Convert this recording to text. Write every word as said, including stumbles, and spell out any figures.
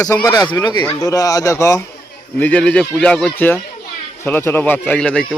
সোমবারে আসবি নাকি? বন্ধুরা, দেখো, নিজে নিজে পূজা করছে ছোট ছোট বাচ্চাগুলো দেখতে।